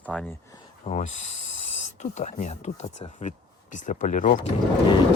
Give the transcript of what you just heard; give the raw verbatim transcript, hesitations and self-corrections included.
Стані. Ось тут, ні, тут це від, після поліровки. Є.